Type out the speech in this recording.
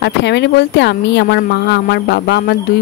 আর family বলতে আমি, আমার মা, আমার বাবা, আমার দুই